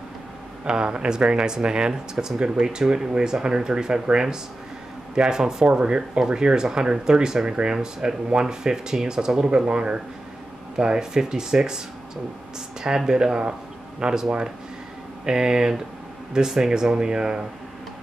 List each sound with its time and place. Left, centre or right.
0.7 s speech: right
12.8 s speech: centre